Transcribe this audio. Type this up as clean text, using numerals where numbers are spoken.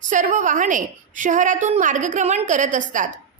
सर्व वाहने शहरातून मार्गक्रमण करत असतात.